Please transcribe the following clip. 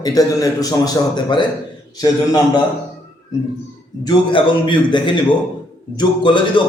এটার জন্য একটু সমস্যা হতে পারে, সেজন্য আমরা যোগ এবং বিয়োগ দেখে নিব। যোগ করলে যদি